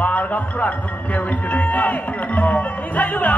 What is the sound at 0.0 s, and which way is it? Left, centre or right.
Speech, left.